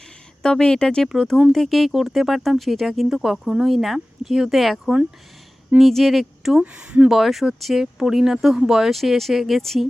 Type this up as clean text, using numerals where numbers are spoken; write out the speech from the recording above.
তবে এটা যে প্রথম থেকেই করতে পারতাম সেটা কিন্তু কখনোই না, যেহেতু এখন নিজের একটু বয়স হচ্ছে, পরিণত বয়সে এসে গেছি।